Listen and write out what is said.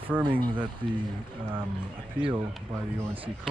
Confirming that the appeal by the ONC.